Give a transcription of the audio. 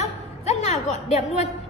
Rất là gọn đẹp luôn.